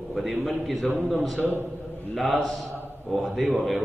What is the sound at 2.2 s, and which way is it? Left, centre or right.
A man's voice, centre.